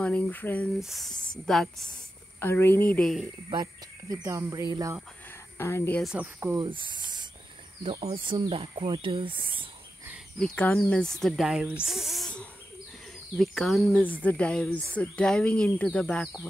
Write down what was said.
Morning, friends. That's a rainy day, but with the umbrella, and yes, of course, the awesome backwaters. We can't miss the dives. We can't miss the dives. So diving into the backwaters.